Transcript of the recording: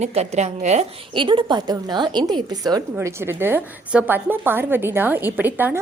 கத்துறாங்க. இதோட பார்த்தோம்னா இந்த எபிசோட் முடிச்சிருது. ஸோ பத்மா பார்வதி தான் இப்படி தானா.